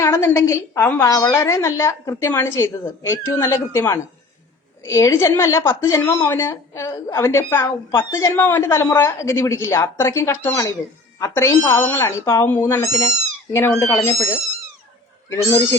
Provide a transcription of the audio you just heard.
ആണെന്നുണ്ടെങ്കിൽ അവൻ വളരെ നല്ല കൃത്യമാണ് ചെയ്തത്. ഏറ്റവും നല്ല കൃത്യമാണ്. 7 ജന്മല്ല, 10 ജന്മം അവന്, അവന്റെ 10 ജന്മം അവന്റെ തലമുറ ഗതി പിടിക്കില്ല. അത്രയ്ക്കും കഷ്ടമാണിത്. അത്രയും പാവങ്ങളാണ് ഈ പാവം മൂന്നെണ്ണത്തിനെ ഇങ്ങനെ കൊണ്ട് കളഞ്ഞപ്പോഴ്. ഇതൊന്നൊരു.